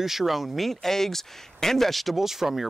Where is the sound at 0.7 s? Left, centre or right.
Centre.